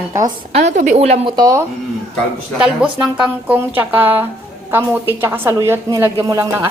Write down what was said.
Tapos, ano to, bi ulam mo to? Talbos lang. Talbos ng kangkong, tsaka kamuti, tsaka saluyot. Nilagyan mo lang ng